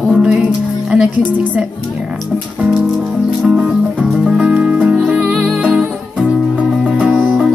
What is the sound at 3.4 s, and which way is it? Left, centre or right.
Music, centre.